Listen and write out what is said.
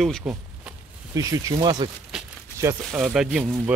Ссылочку 1000 чумасок сейчас дадим в